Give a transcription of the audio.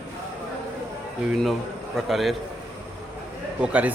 বিভিন্ন প্রকারের কোকারি।